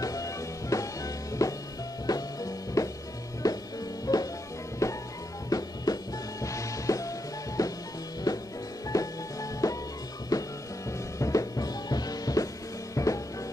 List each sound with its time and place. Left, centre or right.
0.0 s music: left
4.8 s music: left
5.5 s music: left
8.3 s music: left
8.8 s music: left
12.9 s drum kit: left